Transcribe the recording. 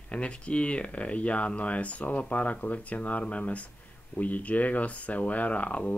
NFT ya no es solo para coleccionar memes, videojuegos, server.